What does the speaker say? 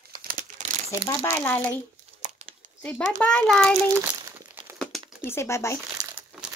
Say bye-bye, Lily. Say bye-bye, Lily. You say bye-bye.